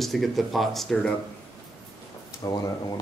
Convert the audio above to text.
To get the pot stirred up. I wanna.